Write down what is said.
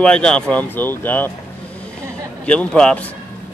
Where I got from, so give them props.